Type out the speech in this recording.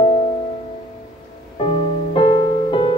(no speech)